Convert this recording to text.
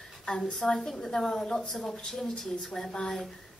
So I think that there are lots of opportunities whereby